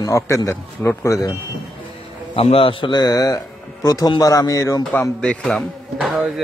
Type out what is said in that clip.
Octane দেন, load করে দেবেন। আমরা আসলে প্রথমবার আমি এরকম পাম্প দেখলাম।